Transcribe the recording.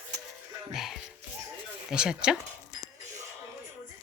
네, 되셨죠?